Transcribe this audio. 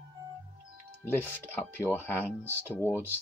Lift up your hands towards